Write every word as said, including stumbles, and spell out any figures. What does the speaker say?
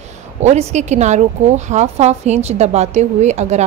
और इसके किनारों को half half inch दबाते हुए अगर